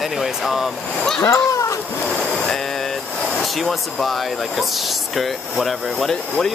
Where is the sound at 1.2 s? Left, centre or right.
Left.